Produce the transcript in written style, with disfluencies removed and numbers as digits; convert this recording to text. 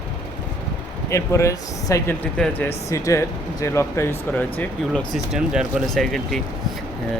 এরপরে সাইকেলটিতে যে সিটের যে লকটা ইউজ করা হয়েছে, Q lock system, যার ফলে সাইকেলটি।